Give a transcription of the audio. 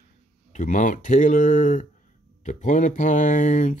to Mount Taylor, to Point of Pines.